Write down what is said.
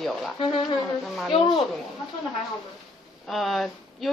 有啦。优酪乳，它吞的还好吗？优。